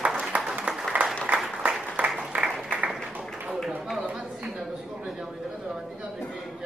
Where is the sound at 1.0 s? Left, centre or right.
Right.